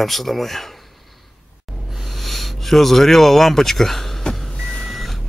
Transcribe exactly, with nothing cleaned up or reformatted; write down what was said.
Домой. Все, сгорела лампочка.